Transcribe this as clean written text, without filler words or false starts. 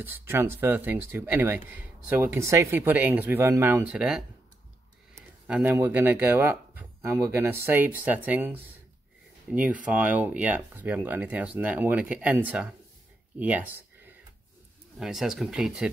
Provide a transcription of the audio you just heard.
transfer things to. Anyway, so we can safely put it in because we've unmounted it. And then we're going to go up and we're going to save settings, new file, yeah, because we haven't got anything else in there. And we're going to hit enter, yes. And it says completed.